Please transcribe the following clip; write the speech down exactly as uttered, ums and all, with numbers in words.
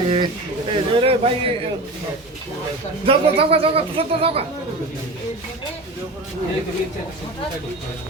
যাও যাও যাও যাও তুষার যাও।